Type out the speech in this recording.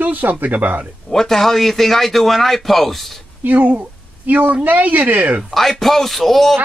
Do something about it. What the hell do you think I do when I post? You're negative. I post all